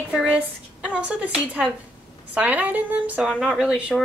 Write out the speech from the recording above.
The risk. And also the seeds have cyanide in them, so I'm not really sure.